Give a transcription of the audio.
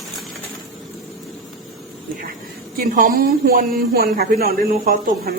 นี่ค่ะ กลิ่นหอมหวนหวนค่ะพี่น้อง เดี๋ยวหนูขอต้มให้